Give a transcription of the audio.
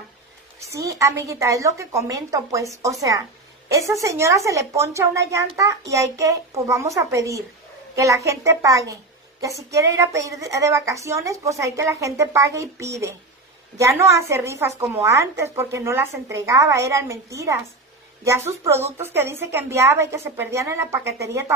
Sí, amiguita, es lo que comento, pues, o sea, esa señora se le poncha una llanta y hay que, pues vamos a pedir que la gente pague. Que si quiere ir a pedir de vacaciones, pues hay que la gente pague y pide. Ya no hace rifas como antes porque no las entregaba, eran mentiras. Ya sus productos que dice que enviaba y que se perdían en la paquetería.